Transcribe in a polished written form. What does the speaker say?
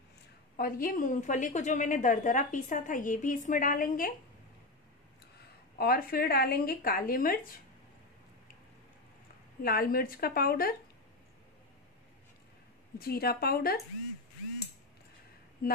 और ये मूंगफली को जो मैंने दरदरा पीसा था ये भी इसमें डालेंगे। और फिर डालेंगे काली मिर्च, लाल मिर्च का पाउडर, जीरा पाउडर,